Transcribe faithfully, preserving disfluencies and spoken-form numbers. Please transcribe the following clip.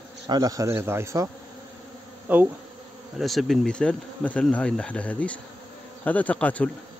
على خلايا ضعيفة، أو على سبيل المثال مثلا هاي النحلة هذه، هذا تقاتل.